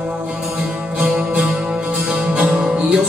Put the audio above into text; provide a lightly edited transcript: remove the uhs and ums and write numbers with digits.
Io.